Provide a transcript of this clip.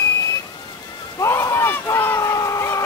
Basta!